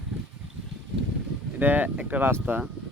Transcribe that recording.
এটা একটা রাস্তা।